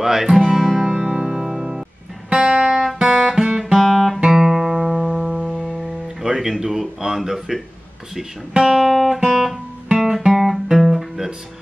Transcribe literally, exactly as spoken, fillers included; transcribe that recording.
Bye. Or you can do on the fifth position. That's